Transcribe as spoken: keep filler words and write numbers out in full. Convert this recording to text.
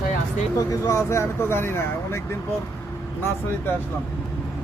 আছে। তো কিছু আছে আমি তো জানি না, অনেকদিন পর নার্সারিতে আসলাম।